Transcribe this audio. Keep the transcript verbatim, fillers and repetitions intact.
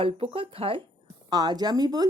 গল্পকথায় আজ আমি বল।